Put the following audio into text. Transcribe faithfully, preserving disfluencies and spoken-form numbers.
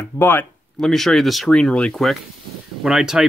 But let me show you the screen really quick. When I type